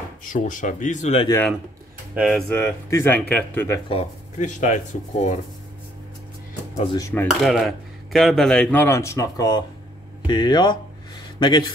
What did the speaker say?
sósabb ízű legyen. Ez 12 deka kristálycukor, az is megy bele. Kell bele egy narancsnak a héja, meg egy